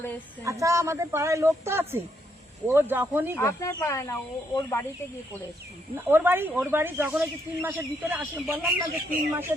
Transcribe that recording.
আচ্ছা, আমাদের পাড়ায় লোক তো আছে, ও যখনই আপনার পাড়ায় না, ওর বাড়িতে গিয়ে করে এসেছেন? না, ওর বাড়ি যখন ওই যে 3 মাসের ভিতরে আসে, বললাম না যে 3 মাসের।